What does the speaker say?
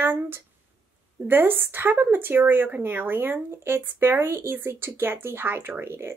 And this type of material, carnelian, it's very easy to get dehydrated.